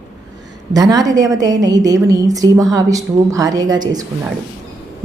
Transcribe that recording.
ధనాది దేవత అయిన ఈ దేవుని శ్రీ మహావిష్ణువు భార్యగా చేసుకున్నాడు.